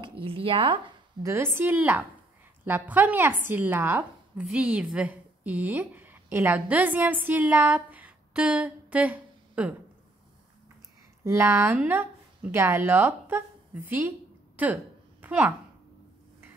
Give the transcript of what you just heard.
Il y a deux syllabes. La première syllabe, vive, I, et la deuxième syllabe, T, T, E. L'âne galope vite. Point.